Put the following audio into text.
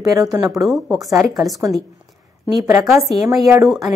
Prepare అవుతున్నప్పుడు ఒకసారి కలుసుకుంది. నీ ప్రకాశ్ ఏమయ్యాడు అని.